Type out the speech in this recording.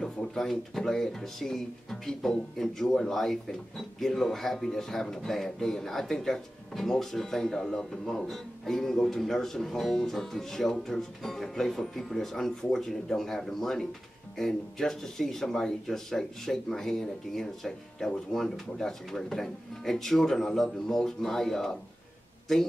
Wonderful thing to play it, to see people enjoy life and get a little happiness having a bad day. And I think that's most of the things I love the most. I even go to nursing homes or to shelters and play for people that's unfortunate, don't have the money. And just to see somebody just say, shake my hand at the end and say, that was wonderful, that's a great thing. And children I love the most. My theme